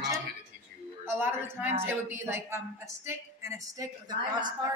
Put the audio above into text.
A lot of the times it would be like a stick and a stick with a crossbar.